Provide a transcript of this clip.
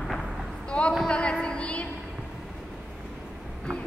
Стоп, та на ціні.